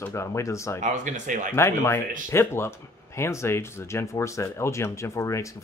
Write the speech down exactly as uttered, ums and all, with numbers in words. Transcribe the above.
Oh god, I'm way to the side. I was gonna say like Magnemite, Piplup, Pansage is a Gen four set, Elgyem, Gen four remakes.